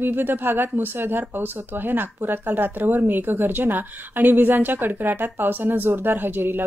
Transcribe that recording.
विविध भागात मुसळधार पाऊस होतो आहे. नागपुरात काल रात्रभर मेघगर्जना आणि विजांच्या कडकडाटात पावसानं जोरदार हजेरी लावली.